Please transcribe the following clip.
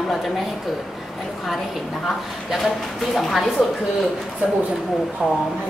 เราจะไม่ให้เกิดให้ลูกค้าได้เห็นนะคะ แล้วก็ที่สำคัญที่สุดคือสบู่แชมพูพร้อมให้